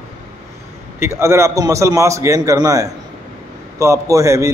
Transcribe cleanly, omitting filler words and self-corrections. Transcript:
ठीक, अगर आपको muscle mass gain करना है तो आपको हैवी।